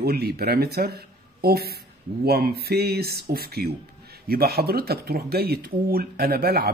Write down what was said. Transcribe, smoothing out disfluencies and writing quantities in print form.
بيقول لي perimeter of one face of cube. يبقى حضرتك تروح جاي تقول أنا بلعب.